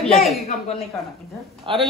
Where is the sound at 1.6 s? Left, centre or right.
Centre.